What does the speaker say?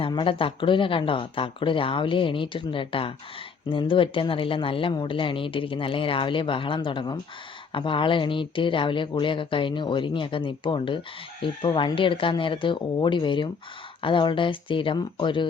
നമ്മുടെ തക്കടുവിനെ കണ്ടോ? തക്കടു രാവിലെ എണീറ്റിട്ടുണ്ട് കേട്ടാ. ഇന്ന് എന്ത് പറ്റിയെന്നറിയില്ല, നല്ല മൂഡിലാണ് എണീറ്റിരിക്കുന്നത്. അല്ലെങ്കിൽ രാവിലെ ബഹളം തുടങ്ങും. അപ്പോൾ ആൾ എണീറ്റ് രാവിലെ കുളിയൊക്കെ കഴിഞ്ഞ് ഒരുങ്ങിയൊക്കെ നിൽപ്പുണ്ട്. ഇപ്പോൾ വണ്ടി എടുക്കാൻ നേരത്ത് ഓടി വരും. അത് അവളുടെ സ്ഥിരം ഒരു